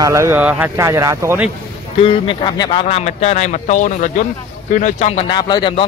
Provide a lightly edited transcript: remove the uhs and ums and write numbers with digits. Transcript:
ឥឡូវហេតុការណ៍ចរាចរណ៍នេះគឺមានការភ្ញាក់ផ្អើលខ្លាំងមែនទែន ហើយម៉ូតូនិងរថយន្តគឺនៅចំកណ្ដាលផ្លូវតែម្ដង។